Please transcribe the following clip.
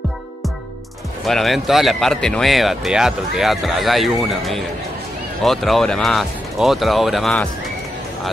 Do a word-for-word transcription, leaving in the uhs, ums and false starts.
Bueno, ven toda la parte nueva, teatro, teatro, allá hay una, miren. Otra obra más, otra obra más.